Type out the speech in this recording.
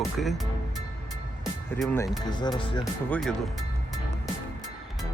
Поки рівненький. Зараз я виїду.